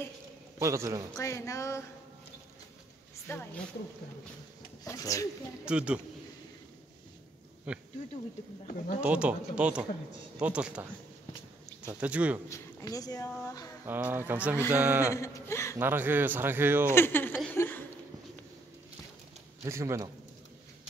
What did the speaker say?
Гоё газар байна уу? Гоё нөө. Ёстой гоё. Дүдү. Дүүдүү гэдэг хүн байх. Дуудуу, дуудуу. Дуудуу л та. За, дажгүй юу? 안녕하세요. 아, 감사합니다. 나랑해요, 사랑해요. Хэлэх юм байна уу?